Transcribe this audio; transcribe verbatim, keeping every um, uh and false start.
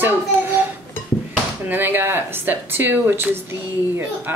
Soap. And then I got step two, which is the